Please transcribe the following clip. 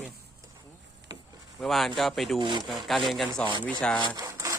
เมื่อวานก็ไปดูการเรียนการสอนวิชา